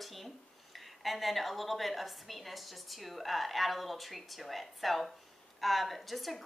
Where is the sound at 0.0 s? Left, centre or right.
Centre.